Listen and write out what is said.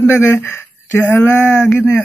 Dia ala gini.